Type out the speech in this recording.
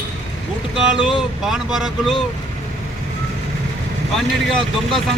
గుట్కాలు, పాన్పరకులు ఇవన్నిటిగా దొంగ.